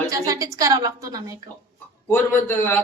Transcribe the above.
तुमच्यासाठीच करावा लागतो ना मेकअप. कोण म्हणतं?